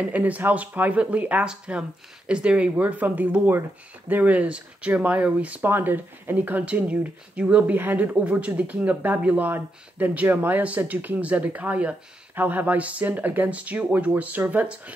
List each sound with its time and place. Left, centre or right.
0.0 s speech: right